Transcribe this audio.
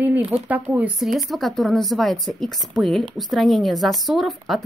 Вот такое средство, которое называется Expel, устранение засоров от